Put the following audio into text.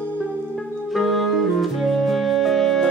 (no speech)